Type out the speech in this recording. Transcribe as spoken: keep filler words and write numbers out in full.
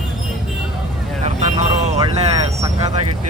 ಅವರು ಒಳ್ಳೆ ಸಖತ್ತಾಗಿ.